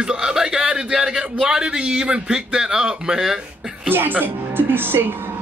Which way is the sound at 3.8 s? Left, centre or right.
Right.